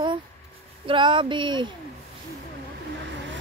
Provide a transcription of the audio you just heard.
Grabe.